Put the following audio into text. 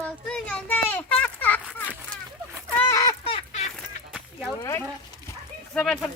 ซื้อหยังได้ เดี๋ยว สมัยเพิ่น